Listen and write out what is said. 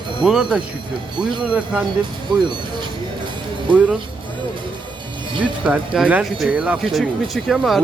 Buna da şükür. Buyurun efendim, buyurun. Buyurun. Lütfen Bülent Yani küçük Bey'e laf demeyin. küçük müçük ama.